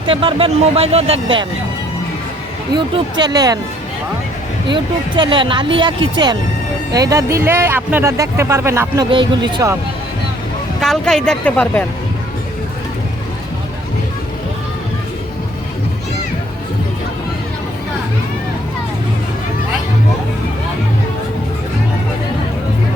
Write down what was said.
দেখতে পারবেন, মোবাইলও দেখবেন। YouTube channel Alia kitchen, এইটা দিলে আপনারা দেখতে পারবেন। আপনাকে এইগুলি সব কালকাই দেখতে পারবেন।